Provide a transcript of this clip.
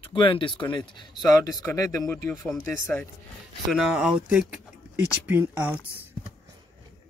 To go and disconnect. So I'll disconnect the module from this side. So now I'll take each pin out.